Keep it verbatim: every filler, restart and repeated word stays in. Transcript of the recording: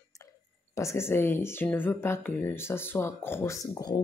Parce que c'est, je ne veux pas que ça soit gros, gros.